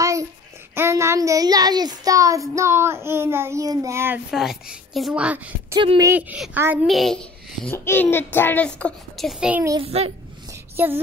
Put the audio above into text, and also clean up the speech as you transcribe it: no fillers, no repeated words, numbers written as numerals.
And I'm the largest star snow in the universe. Just want to me and me in the telescope to see me through. Just.